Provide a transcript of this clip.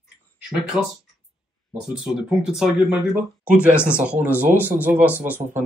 Schmeckt krass. Was würdest du eine Punktezahl geben, mein Lieber? Gut, wir essen es auch ohne Soße und sowas. Sowas muss man